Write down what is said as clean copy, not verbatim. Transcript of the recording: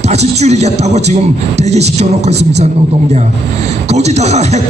다시 줄이겠다고 지금 대기시켜 놓고 있습니다. 노동량. 거기다가 핵.